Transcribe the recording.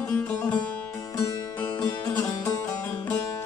(no speech)